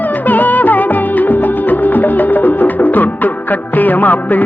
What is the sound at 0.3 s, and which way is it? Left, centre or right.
Music, left.